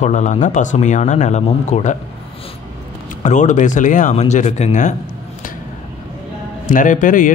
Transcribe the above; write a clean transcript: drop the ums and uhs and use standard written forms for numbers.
சொல்லலாங்க. பசுமையான நிலமும் கூட ரோடு பேஸ்லேயே அமைஞ்சிருக்குங்க. நிறைய பேர்.